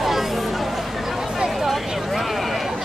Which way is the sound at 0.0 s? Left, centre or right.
Centre.